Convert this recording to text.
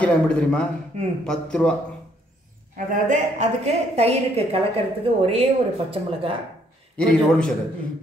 Kilo எப்படி தெரியுமா? 10 ரூபா. அதாவது அதுக்கு தயிருக்கு கலக்கிறதுக்கு ஒரே ஒரு பச்சை மிளகாய். இரு, ஒரு நிமிஷம் இரு.